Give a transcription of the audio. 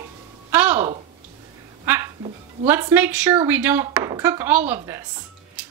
Oh, let's make sure we don't cook all of this.